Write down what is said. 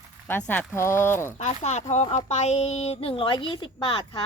ปราสาททอง ปราสาททองเอาไป120 บาทค่ะ